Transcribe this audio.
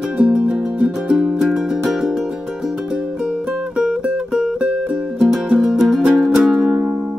(no speech)